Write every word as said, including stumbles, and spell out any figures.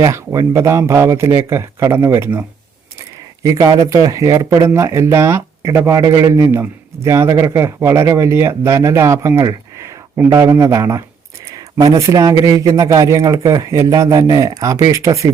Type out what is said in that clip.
ഒൻപതാം ഭാവത്തിലേക്ക് കടന്നു വരുന്നു. ഈ കാലത്ത് ഏർപ്പെടുന്ന എല്ലാ ഇടപാടുകളിൽ നിന്നും ജാതകർക്ക് വളരെ വലിയ ധനലാഭങ്ങൾ ഉണ്ടാകുന്നതാണ്. മനസ്സിലാഗ്രഹിക്കുന്ന കാര്യങ്ങൾക്ക് എല്ലാം തന്നെ അഭീഷ്ട.